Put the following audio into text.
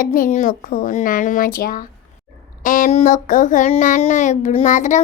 నేను మొక్కుకున్నాను మంచిగా. ఏం మొక్కుకున్నాను ఇప్పుడు మాత్రం.